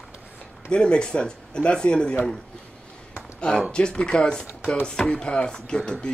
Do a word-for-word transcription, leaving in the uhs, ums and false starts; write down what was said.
Then it makes sense, and that's the end of the argument. Uh, Oh. Just because those three paths get to be.